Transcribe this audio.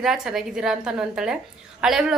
ಚೆನ್ನಾಗಿದ್ದೀರಾ ಅಂತಾನು ಅಂತಾಳೆ. ಹಳೆ.